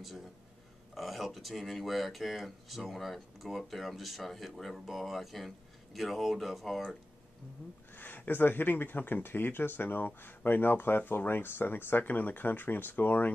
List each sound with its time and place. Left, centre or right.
0.9 s speech: centre
7.9 s speech: left